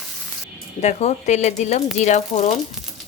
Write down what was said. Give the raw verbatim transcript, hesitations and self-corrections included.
দেখো, তেলে দিলাম জিরা ফোড়ন।